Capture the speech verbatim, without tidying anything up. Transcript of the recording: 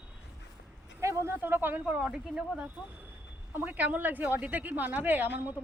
এই বন্ধুরা, তোমরা কমেন্ট করো, অডি কি নেবো? দেখো আমাকে কেমন লাগছে, অডিতে কি মানাবে আমার মতো?